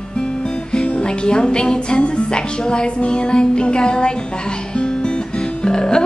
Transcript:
And like a young thing, you tend to sexualize me, and I think I like that. But